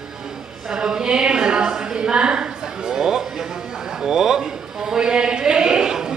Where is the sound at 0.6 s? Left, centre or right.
Centre.